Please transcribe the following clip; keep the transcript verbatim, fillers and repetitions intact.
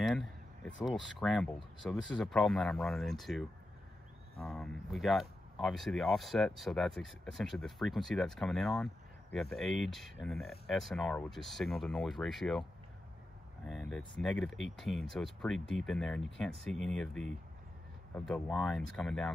In, it's a little scrambled. So this is a problem that I'm running into. Um, we got obviously the offset, so that's essentially the frequency that's coming in on. We have the age and then the S N R, which is signal to noise ratio, and it's negative eighteen, so it's pretty deep in there, and you can't see any of the of the lines coming down.